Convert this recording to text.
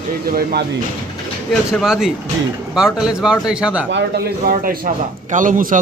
এই যে ভাই মাদি। এ হচ্ছে মাদি। জি। 12টা লেজ 12টাই সাদা। 12টা লেজ 12টাই সাদা। কালো মুসাল।